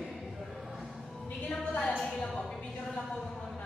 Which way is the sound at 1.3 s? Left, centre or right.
Left.